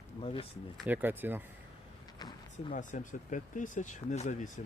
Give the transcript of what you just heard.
Навесні. Яка ціна? Ціна 75 тисяч, независимо.